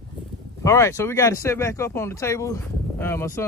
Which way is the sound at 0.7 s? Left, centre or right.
Centre.